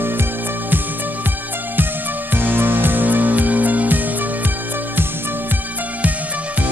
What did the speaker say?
(no speech)